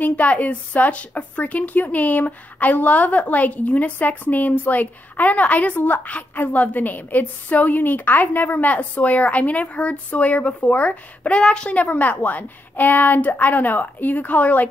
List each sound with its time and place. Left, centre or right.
0.0 s a woman's voice: left